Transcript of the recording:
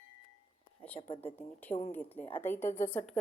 अशा पद्धतीने ठेवून घेतले. आता इथं जर सटकत.